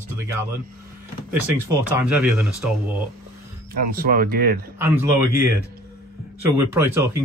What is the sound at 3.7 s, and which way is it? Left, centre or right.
Speech, right.